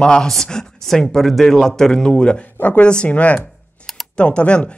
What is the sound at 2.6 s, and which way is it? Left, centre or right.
Speech, left.